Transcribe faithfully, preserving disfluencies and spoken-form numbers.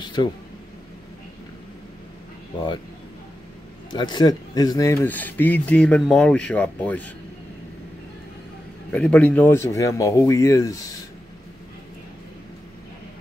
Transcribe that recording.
Too. But that's it. His name is Speed Demon Model Shop, boys. If anybody knows of him or who he is,